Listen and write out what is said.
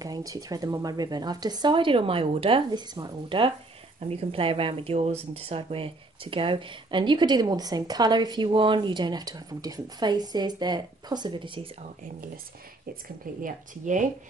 Going to thread them on my ribbon. I've decided on my order. This is my order. You can play around with yours and decide where to go. And you could do them all the same colour if you want. You don't have to have all different faces. Their possibilities are endless. It's completely up to you.